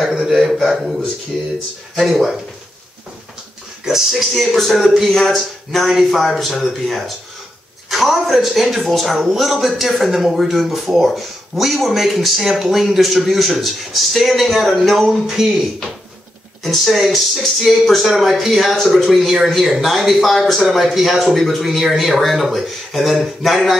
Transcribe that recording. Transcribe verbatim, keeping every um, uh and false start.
In the day, back when we was kids. Anyway, got sixty-eight percent of the p hats, ninety-five percent of the p hats. Confidence intervals are a little bit different than what we were doing before. We were making sampling distributions, standing at a known p and saying sixty-eight percent of my p hats are between here and here, ninety-five percent of my p hats will be between here and here randomly, and then ninety-nine